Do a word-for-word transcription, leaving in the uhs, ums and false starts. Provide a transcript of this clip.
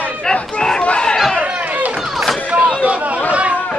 Left, right!